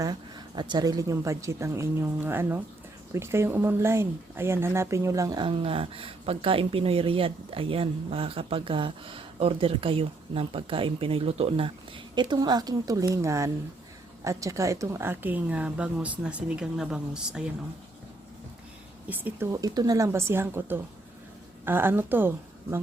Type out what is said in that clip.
At sarili nyong budget ang inyong ano, pwede kayong umonline. Ayan, hanapin nyo lang ang Pagkain Pinoy Riyadh. Ayan, makakapag order kayo ng pagkain Pinoy luto na. Itong aking tulingan at saka itong aking bangus na sinigang na bangus. Ayan oh. Is ito na lang basihan ko to. Ano to?